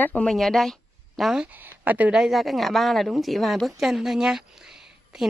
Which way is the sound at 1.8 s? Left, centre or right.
Right.